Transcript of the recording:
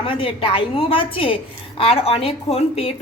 আমাদের টাইমও বাঁচে আর অনেকক্ষণ পেট।